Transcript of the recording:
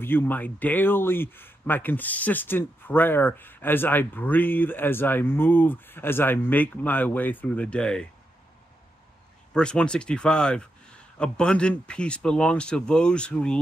You, my daily, my consistent prayer as I breathe, as I move, as I make my way through the day. Verse 165, abundant peace belongs to those who